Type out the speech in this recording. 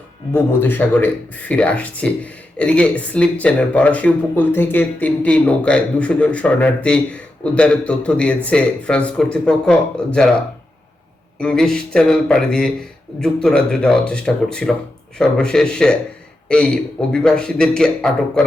ভূমধ্যসাগরে ফিরে আসছি। এদিকে স্লিপ চ্যানেল ফরাসি উপকূল থেকে 3টি নৌকায় 200 জন শরণার্থী উদ্ধারের তথ্য দিয়েছে ফ্রান্স কর্তৃপক্ষ, যারা ইংলিশ চ্যানেল পাড়ি দিয়ে যুক্তরাজ্য যাওয়ার চেষ্টা করছিল। সর্বশেষ এই অভিবাসীদেরকে আটক করা।